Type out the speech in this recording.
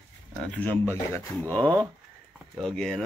두점박이 같은 거. 여기에는.